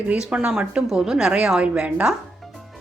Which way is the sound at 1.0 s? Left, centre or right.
Centre.